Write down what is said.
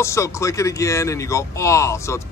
So click it again and you go all. So it's